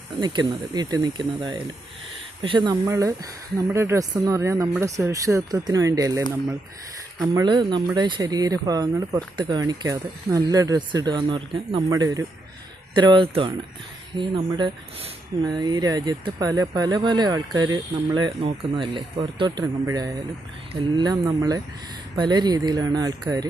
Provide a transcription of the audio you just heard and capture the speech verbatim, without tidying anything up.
നിൽക്കുന്നത്, വീട്ടിൽ നിൽക്കുന്നതായാലും. പക്ഷെ നമ്മൾ നമ്മുടെ ഡ്രസ്സെന്ന് പറഞ്ഞാൽ നമ്മുടെ സുരക്ഷിതത്വത്തിന് വേണ്ടിയല്ലേ. നമ്മൾ നമ്മൾ നമ്മുടെ ശരീരഭാഗങ്ങൾ പുറത്ത് കാണിക്കാതെ നല്ല ഡ്രസ്സ് ഇടുക എന്ന് പറഞ്ഞാൽ നമ്മുടെ ഒരു ഉത്തരവാദിത്വമാണ്. ഈ നമ്മുടെ ഈ രാജ്യത്ത് പല പല പല ആൾക്കാർ നമ്മളെ നോക്കുന്നതല്ലേ. പുറത്തോട്ടിറങ്ങുമ്പോഴായാലും എല്ലാം നമ്മളെ പല രീതിയിലാണ് ആൾക്കാർ.